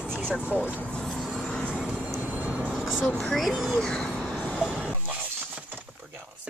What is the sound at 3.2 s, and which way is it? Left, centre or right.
Speech, centre.